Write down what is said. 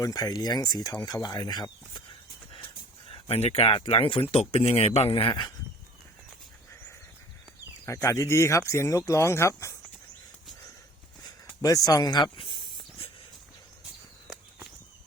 นไผ่เลี้ยงสีทองถวายนะครับ บรรยากาศหลังฝนตกเป็นยังไงบ้างนะฮะ อากาศดีๆครับ เสียงนกร้องครับ bird song ครับ